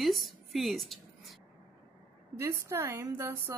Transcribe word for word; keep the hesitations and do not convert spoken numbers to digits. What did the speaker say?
Feast. This time the